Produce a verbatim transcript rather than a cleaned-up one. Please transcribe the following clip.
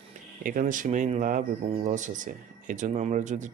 এখানে সীমাহীন লাভ এবং লস আছে। এজন্য আমরা যদি।